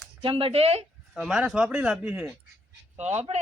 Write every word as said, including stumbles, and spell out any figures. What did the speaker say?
ચમ બટે? મારે સોપડી લાવવી છે. સોપડી?